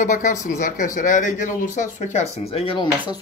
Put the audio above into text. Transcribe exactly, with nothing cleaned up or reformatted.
Bakarsınız arkadaşlar, eğer engel olursa sökersiniz. Engel olmazsa